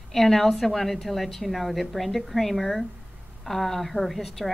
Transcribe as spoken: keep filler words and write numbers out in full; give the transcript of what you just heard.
And I also wanted to let you know that Brenda Kramer, uh, her hysterectomy.